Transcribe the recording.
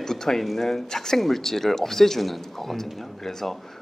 붙어 있는 착색 물질을 없애주는 거거든요. 그래서